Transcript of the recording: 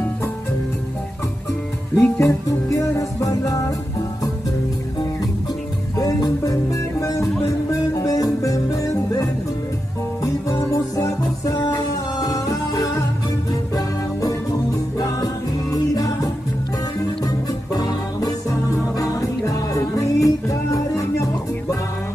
Y que tú quieras bailar. Ven, ven, ven, ven, ven, ven, ven, ven, ven, ven. Y vamos a gozar. Vámonos, Guajira. Vamos a bailar, mi cariño.